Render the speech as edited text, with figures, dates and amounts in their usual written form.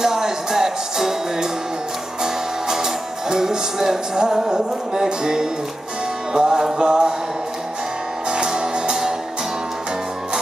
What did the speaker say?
Lies next to me, who slipped her the Mickey? Bye bye.